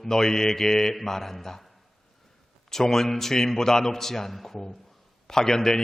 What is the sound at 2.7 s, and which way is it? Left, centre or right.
A man's voice, centre.